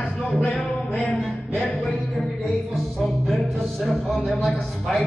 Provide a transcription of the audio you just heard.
No real men. Men wait every day for something to sit upon them like a spider.